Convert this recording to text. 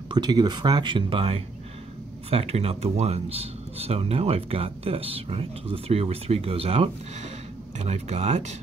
particular fraction by factoring out the ones. So now I've got this, right? So the 3 over 3 goes out, and I've got